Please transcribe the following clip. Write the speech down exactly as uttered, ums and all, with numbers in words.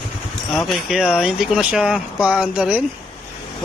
Okay, kaya hindi ko na siya paandarin.